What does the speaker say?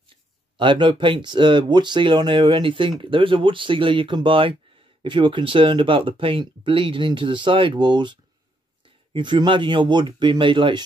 I have no paint wood sealer on here or anything. There is a wood sealer you can buy if you were concerned about the paint bleeding into the side walls. If you imagine your wood being made like